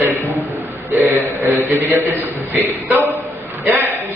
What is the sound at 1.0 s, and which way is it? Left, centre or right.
A man's voice, right.